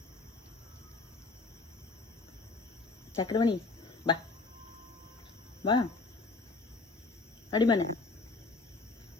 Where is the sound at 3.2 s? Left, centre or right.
Centre.